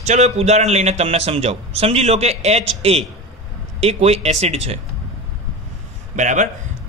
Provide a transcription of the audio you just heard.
ચલો, એક ઉદાહરણ લઈને તમને સમજાવું. સમજી લો કે HA એ કોઈ એસિડ છે, બરાબર?